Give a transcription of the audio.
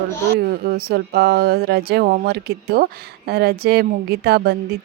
ಸ್ವಲ್ಪ ರಜೆ ಹೋಮ್ವರ್ಕ್ ಇತ್ತು, ರಜೆ ಮುಗಿತಾ ಬಂದಿತ್ತು.